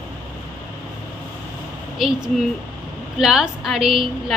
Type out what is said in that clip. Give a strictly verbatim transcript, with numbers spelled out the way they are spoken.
এই গ্লাস আর এই।